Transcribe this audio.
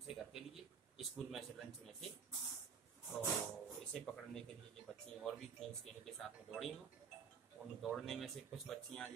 से घर के लिए स्कूल में से लंच में से, तो इसे पकड़ने के लिए जो बच्ची और भी थी उसके इनके साथ में दौड़ी हूँ। उन दौड़ने में से कुछ बच्चियाँ।